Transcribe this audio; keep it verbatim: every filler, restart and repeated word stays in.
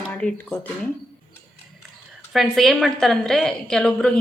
ಮಾಡಿ ಇಟ್ಕೋತೀನಿ. ಫ್ರೆಂಡ್ಸ್, ಏನು ಮಾಡ್ತಾರಂದರೆ ಕೆಲವೊಬ್ಬರು.